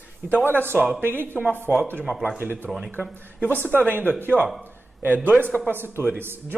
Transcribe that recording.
Então, olha só, eu peguei aqui uma foto de uma placa eletrônica e você está vendo aqui, ó, dois capacitores. De